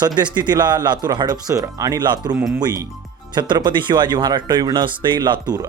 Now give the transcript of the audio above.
सद्यस्थितीला लातूर हडपसर आणि लातूर मुंबई, छत्रपती शिवाजी महाराज टर्मिनस ते लातूर.